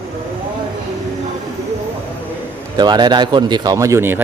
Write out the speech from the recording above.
แต่ว่าหลายๆคนที่เขามาอยู่นี่เขา